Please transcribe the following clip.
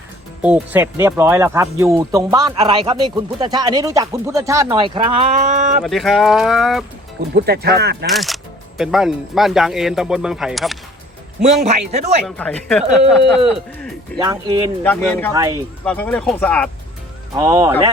ปลูกเสร็จเรียบร้อยแล้วครับ อยู่ตรงบ้านอะไรครับนี่คุณพุทธชาติอันนี้รู้จักคุณพุทธชาติหน่อยครับ สวัสดีครับ คุณพุทธชาตินะ เป็นบ้านยางเอ็นตำบลเมืองไผ่ครับ เมืองไผ่ซะด้วย เมืองไผ่ เออยางเอ็น ยางเอ็นครับ เมืองไผ่ บางคนก็เรียกโคกสะอาด อ๋อและ